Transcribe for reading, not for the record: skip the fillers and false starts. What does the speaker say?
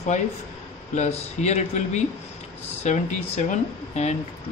5 plus here it will be 77 and